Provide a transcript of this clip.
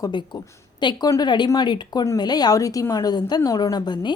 ತೆಕ್ಕೊಂಡು ರೆಡಿ ಮಾಡಿ ಇಟ್ಕೊಂಡ್ಮೇಲೆ ಯಾವ ರೀತಿ ಮಾಡೋದಂತ ನೋಡೋಣ ಬನ್ನಿ.